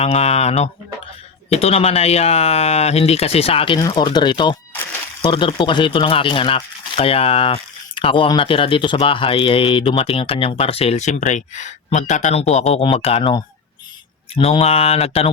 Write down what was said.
Ano. Ito naman ay hindi kasi sa akin order ito. Order po kasi ito ng aking anak. Kaya ako ang natira dito sa bahay ay dumating ang kanyang parcel. Siyempre, magtatanong po ako kung magkano. Nung nagtanong